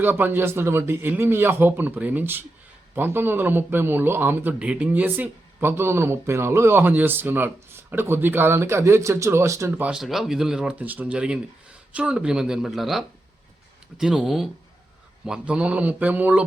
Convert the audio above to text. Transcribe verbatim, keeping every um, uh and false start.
పనిచేస్తున్నటువంటి ఎలిమియా హోప్ను ప్రేమించి పంతొమ్మిది వందల ముప్పై మూడులో ఆమెతో డేటింగ్ చేసి పంతొమ్మిది వందల ముప్పై నాలుగులో వివాహం చేసుకున్నాడు. అంటే కొద్ది కాలానికి అదే చర్చిలో అసిస్టెంట్ పాస్టర్గా విధులు నిర్వర్తించడం జరిగింది. చూడండి ప్రియమైన దేవుని బిడ్డలారా, తిను పంతొమ్మిది వందల ముప్పై మూడులో.